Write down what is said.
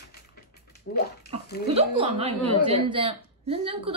うわ、くどくはないね、全然。全然くど